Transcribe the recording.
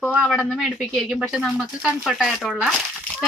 അവിടെ നിന്ന് മേടിപ്പിക്കുകയായിരിക്കും. പക്ഷെ നമുക്ക് കംഫർട്ടായിട്ടുള്ള.